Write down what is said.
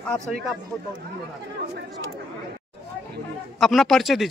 आप सभी का बहुत बहुत धन्यवाद। अपना परिचय दीजिए।